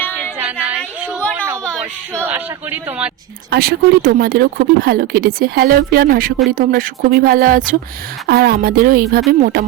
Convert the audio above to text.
জানাই শুভ নববর্ষ। আশা করি তোমাদেরও খুবই ভালো কেটেছে। হ্যালো এভরিওয়ান, আশা করি তোমরা খুবই ভালো আছো। আর আমাদেরও এইভাবে মোটামুটি।